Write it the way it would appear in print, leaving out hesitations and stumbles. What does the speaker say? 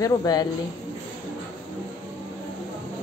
Davvero belli.